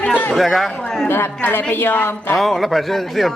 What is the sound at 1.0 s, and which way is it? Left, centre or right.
A woman's voice, left.